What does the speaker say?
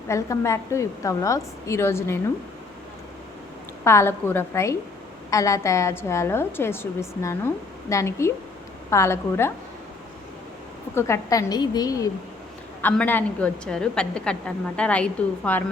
Welcome back to Yuktha vlogs. ఈరోజు నేను పాలకూర ఫ్రై ఎలా తయారు చేయాలో చేసి చూపిస్తున్నాను. దానికి పాలకూర ఒక కట్ట అండి, ఇది అమ్మడానికి వచ్చారు, పెద్ద కట్ట అనమాట. రైతు ఫార్మర్.